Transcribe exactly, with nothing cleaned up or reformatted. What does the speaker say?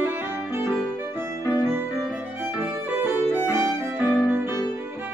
(no speech)